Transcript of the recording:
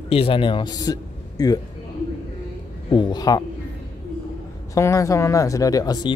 13年4月5号，松山站16点21。